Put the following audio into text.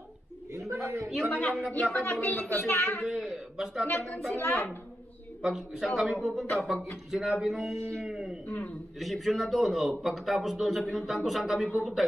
Hindi, Yung mga Pilipina. Sige, basta tanong-tanong Nandun sila. lang. Pag saan kami pupunta, pag sinabi nung reception na doon, oh, pagkatapos doon sa pinuntahan ko, saan kami pupunta?